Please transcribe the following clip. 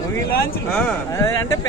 అంటే.